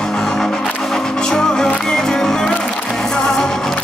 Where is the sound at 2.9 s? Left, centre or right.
Centre.